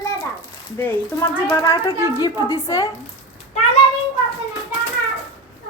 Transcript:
দাও। দেই, তোমার যে বাবা একটা কি গিফট দিছে? কালারিং করতে না, এটা আমার।